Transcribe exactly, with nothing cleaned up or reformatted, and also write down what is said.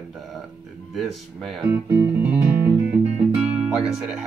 And uh, this, man, like I said, it